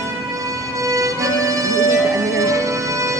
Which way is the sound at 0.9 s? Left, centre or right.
Right.